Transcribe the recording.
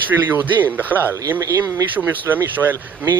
בשביל יהודים בכלל, אם מישהו מוסלמי שואל מי